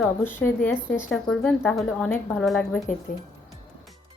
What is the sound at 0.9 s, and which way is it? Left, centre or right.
Speech, centre.